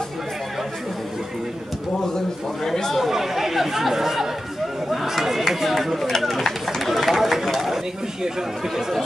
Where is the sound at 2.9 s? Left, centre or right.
Centre.